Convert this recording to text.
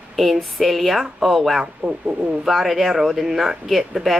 In Celia. Oh, wow. Ooh, ooh, ooh. Varadero did not get the best.